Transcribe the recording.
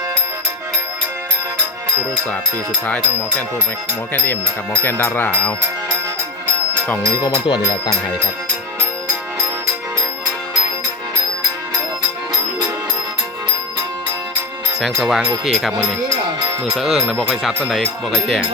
คุรุศาสตร์ปีสุดท้ายทั้งหมอแคนพงหมอแคนเอ็มนะครับหมอแคนดาราเอา ช่องนี้ก็มันตัวนี่แหละตั้งให้ครับ แสงสว่างโอเคครับมื้อนี้ มือสะเอิงนะบอกให้ชัดปานใดบอกให้แจ้ง